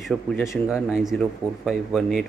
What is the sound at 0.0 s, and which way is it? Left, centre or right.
Speech, centre.